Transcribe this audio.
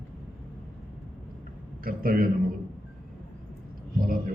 ಕರ್ತವ್ಯ ನಮ್ಮದು. ಫಲ.